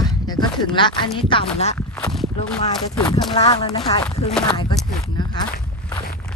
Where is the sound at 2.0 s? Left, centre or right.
Centre.